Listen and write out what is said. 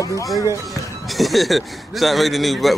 Trying to make the new